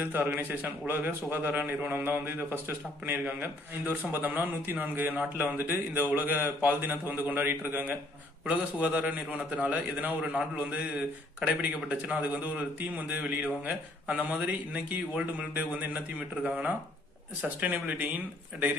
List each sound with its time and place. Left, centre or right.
0.0 s a man's voice: right
8.5 s a man's voice: right